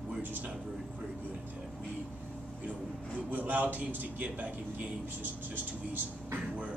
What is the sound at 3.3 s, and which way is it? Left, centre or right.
A man's voice, right.